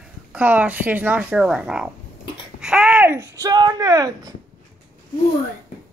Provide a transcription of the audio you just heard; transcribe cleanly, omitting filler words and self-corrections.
'Cause he's not here right now. Hey, Sonic! What?